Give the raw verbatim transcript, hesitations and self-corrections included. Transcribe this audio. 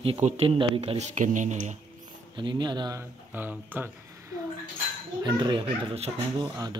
Ngikutin dari garis gennya ini ya. Dan ini ada uh, fender ya, fender shocknya itu ada.